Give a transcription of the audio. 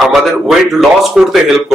আমাদের weight loss করতে help.